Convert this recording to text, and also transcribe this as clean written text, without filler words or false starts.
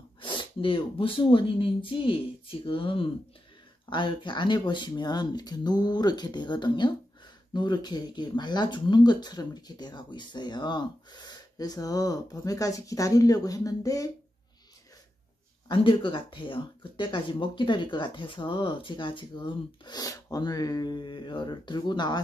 근데 무슨 원인인지 지금 이렇게 안에 보시면 이렇게 누렇게 되거든요. 누렇게 이게 말라 죽는 것처럼 이렇게 돼가고 있어요. 그래서 봄에까지 기다리려고 했는데 안 될 것 같아요. 그때까지 못 기다릴 것 같아서 제가 지금 오늘 이거를 들고 나와.